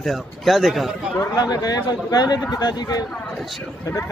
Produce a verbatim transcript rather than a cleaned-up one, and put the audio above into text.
थे आप क्या देखा? कोरला में गए, पर गए नहीं थे पिताजी के। अच्छा। तबीयत।